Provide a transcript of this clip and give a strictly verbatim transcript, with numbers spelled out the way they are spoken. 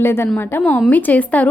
లేదనమాట. మా మమ్మీ చేస్తారు.